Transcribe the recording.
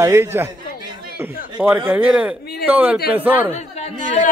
Bicha. Porque mire, todo el pesor.